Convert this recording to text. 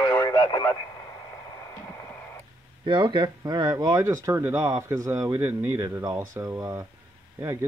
Really worry about too much. Yeah, okay. All right. Well, I just turned it off because we didn't need it at all. So, yeah, good.